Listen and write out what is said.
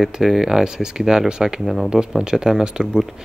Tai, ai, jisai skydelių sakė, nenaudos planšetę mes turbūt.